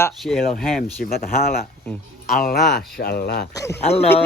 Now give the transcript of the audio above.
Si Elohim, si Bathala. Allah, si Allah. Hello.